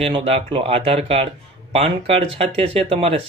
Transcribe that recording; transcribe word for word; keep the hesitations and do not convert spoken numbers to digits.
એનો દાખલો, આધાર card, PAN card સાથે છે તમારે.